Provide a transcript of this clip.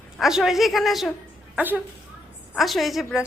আসো, এই যে এখানে আসো, আসো আসো, এই যে ব্রাশ।